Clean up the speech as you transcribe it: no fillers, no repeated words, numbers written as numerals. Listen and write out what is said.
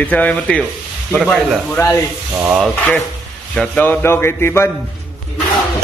Kita may Mateo. Para Tiban kaila. Morales. Okay. Shout out daw kay Tiban.